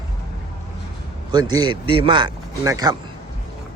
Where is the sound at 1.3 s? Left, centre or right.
Centre.